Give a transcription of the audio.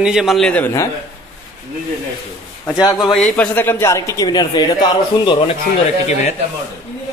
নিজে মাল নিয়ে যাবেন? হ্যাঁ, আচ্ছা আকবর ভাই, এই পাশে দেখলাম যে আরেকটি ক্যাবিনেট আছে, এটা তো আরো সুন্দর, অনেক সুন্দর একটি ক্যাবিনেট।